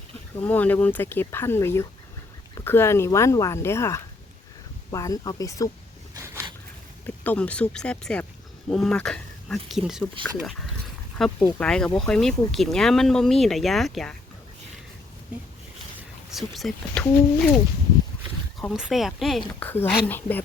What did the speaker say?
มะเขือม่วงเดี๋ยวบุ๋มจะเก็บพันธุ์ไว้อยู่ มะเขือนี่หวานหวานๆเด้อค่ะ หวานเอาไปซุป ไปต้มซุปแซ่บๆ บุ๋มมักกินซุปมะเขือ ถ้าปลูกหลายก็บ่ค่อยมีผู้กิน ยามมันบ่มีละยากยาก เนี่ย ซุปใส่ปลาทู ของแซ่บเด้ มะเขือนี่แบบ